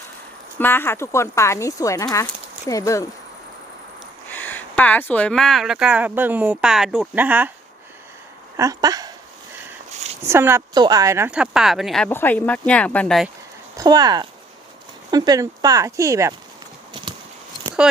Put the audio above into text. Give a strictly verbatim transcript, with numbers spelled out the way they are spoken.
มาค่ะทุกคนป่านี้สวยนะคะใช่เบิ่ง ป่าสวยมากแล้วก็เบิ่งหมูป่าดุดนะคะ อ่ะปะ สำหรับตัวอายนะ ถ้าป่าแบบนี้อายไม่ค่อยมักยากปานใดเพราะว่า มันเป็นป่าที่แบบ